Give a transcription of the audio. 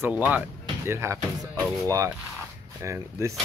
A lot. It happens a lot. And this